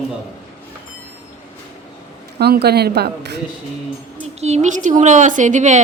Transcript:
অঙ্কনের বাপ। কি মিষ্টি কুমড়াও আছে দিবে।